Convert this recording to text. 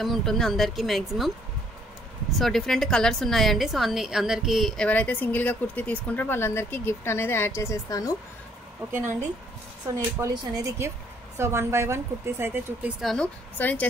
ఉంటుంది అందరికీ maximum. So different colours ఉన్నాయండి. సో అందరికీ ఎవరైతే సింగిల్గా కుర్తీ తీసుకుంటారో వాళ్ళందరికీ గిఫ్ట్ అనేది యాడ్ చేసేస్తాను. ఓకేనా అండి. So nail polish అనేది gift. So one by one kurtis అయితే చూపిస్తాను. సో నేను